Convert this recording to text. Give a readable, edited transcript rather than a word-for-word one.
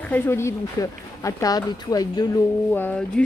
Très joli, donc à table et tout, avec de l'eau, du